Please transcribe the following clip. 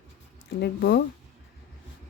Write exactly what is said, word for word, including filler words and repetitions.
লিখব।